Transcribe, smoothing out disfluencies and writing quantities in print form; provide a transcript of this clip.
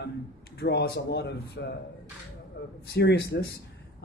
draws a lot of seriousness.